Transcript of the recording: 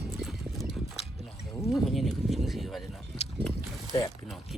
พี่น้องโอ้ยคนนี้นี่คือกินสีไว้เลยเนาะ แซ่บพี่น้องกิน